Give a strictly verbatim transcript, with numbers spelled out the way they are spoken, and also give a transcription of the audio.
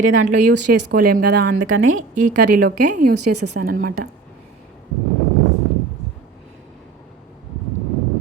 వేరే దాంట్లో యూస్ చేసుకోలేం కదా, అందుకనే ఈ కర్రీలోకే యూస్ చేసేసాను అనమాట.